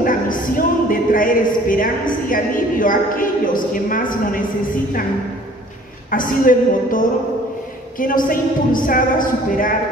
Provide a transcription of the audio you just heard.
La misión de traer esperanza y alivio a aquellos que más lo necesitan ha sido el motor que nos ha impulsado a superar.